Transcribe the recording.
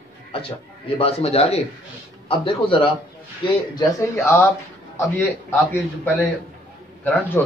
अच्छा, ये बात समझ आ गई। अब देखो ज़रा कि जैसे ही आप, अब ये आपके जो पहले करंट जो।